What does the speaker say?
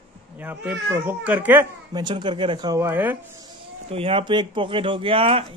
यहाँ पे प्रोवोक करके मेंशन करके रखा हुआ है। तो यहाँ पे एक पॉकेट हो गया।